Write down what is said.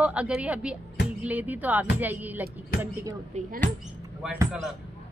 अगर ये अभी ले दी तो आ भी जाएगी लकी घंटे के होते ही, है ना। White colour.